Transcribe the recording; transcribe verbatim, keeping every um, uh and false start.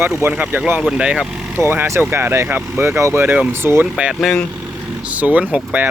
วัดอุบลครับอยากลองรุ่นใดครับโทรมาหาเซลกาได้ครับเบอร์เก่าเบอร์เดิม ศูนย์ แปด หนึ่ง ศูนย์ หก แปด